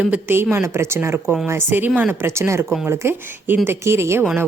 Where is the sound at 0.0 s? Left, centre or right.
Centre.